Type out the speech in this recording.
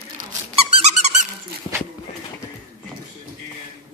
Now, we got sponsors going away from Adrian Peterson, and.